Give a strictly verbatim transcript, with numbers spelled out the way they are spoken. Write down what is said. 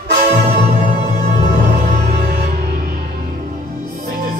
(no speech)